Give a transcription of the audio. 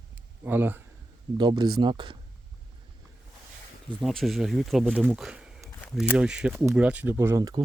Ale dobry znak. To znaczy, że jutro będę mógł wziąć się, ubrać do porządku.